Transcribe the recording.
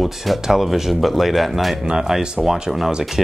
Television, but late at night, and I used to watch it when I was a kid.